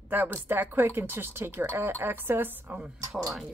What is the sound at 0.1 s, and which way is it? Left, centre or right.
Speech, centre.